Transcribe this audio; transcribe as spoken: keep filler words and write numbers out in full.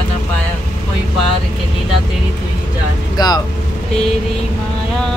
न पाया कोई पार के लीला तेरी तू ही जाने। गाओ। तेरी माया।